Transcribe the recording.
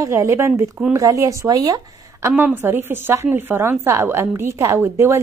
غالبا بتكون غالية شوية. اما مصاريف الشحن لفرنسا أو أمريكا أو الدول.